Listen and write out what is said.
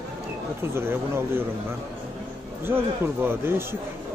30 liraya bunu alıyorum ben. Güzel bir kurbağa, değişik.